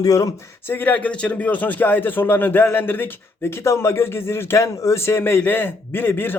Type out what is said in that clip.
Diyorum. Sevgili arkadaşlarım, biliyorsunuz ki AYT sorularını değerlendirdik ve kitabıma göz gezdirirken ÖSYM ile birebir.